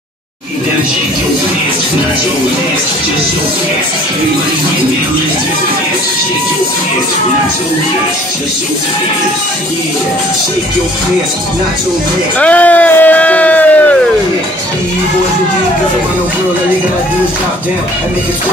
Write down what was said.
Down, shake your pants, not your ass, just your ass. Everybody get down, let's do your ass. Shake your pants, not your ass, just your ass. Yeah, shake your pants, not your legs. Hey! B-boys and D-girls around the world, all you gotta do is drop down and make it.